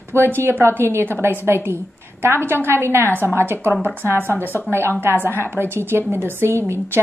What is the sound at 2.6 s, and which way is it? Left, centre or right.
A woman's voice, right.